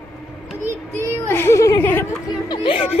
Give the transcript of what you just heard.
What are you doing?